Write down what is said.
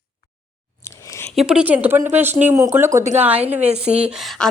ఇప్పుడు ఈ చింతపండు పేస్ట్ని మూకుడులో కొద్దిగా ఆయిల్ వేసి.